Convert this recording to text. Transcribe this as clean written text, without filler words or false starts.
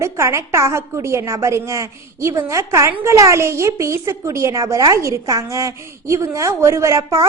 Connect ஆகக்கூடிய நபருங்க. இவங்க கண்களாலேயே பேசக்கூடிய நபரா இருக்காங்க. இவங்க ஒருவரை